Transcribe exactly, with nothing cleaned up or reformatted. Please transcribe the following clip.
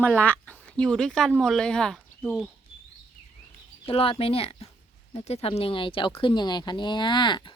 มะละอยู่ด้วยกันหมดเลยค่ะ ดู จะรอดไหมเนี่ย แล้วจะทำยังไงจะเอาขึ้นยังไงคะเนี่ย